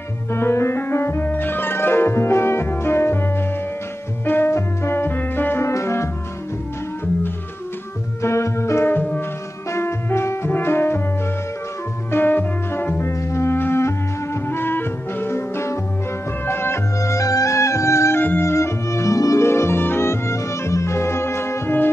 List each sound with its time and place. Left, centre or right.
0.3 s music: left
8.2 s organ: left
9.7 s music: left
12.1 s music: left
13.0 s music: left
17.0 s music: left